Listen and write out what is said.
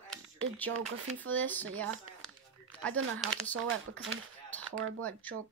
geography for this, so yeah. I don't know how to solve it because I'm horrible at geography.